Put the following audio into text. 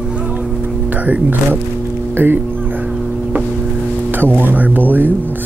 Titans up 8-1, I believe.